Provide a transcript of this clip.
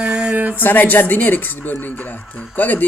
Sarà i giardinieri che si Burning Light. Qua che